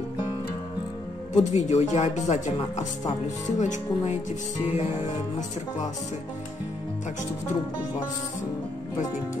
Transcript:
Под видео я обязательно оставлю ссылочку на эти все мастер-классы, так что вдруг у вас возникнет.